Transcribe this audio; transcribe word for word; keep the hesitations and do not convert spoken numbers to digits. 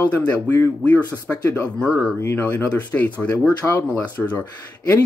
them that we, we are suspected of murder, you know, in other states, or that we're child molesters, or any.